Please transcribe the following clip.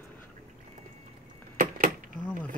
Well, the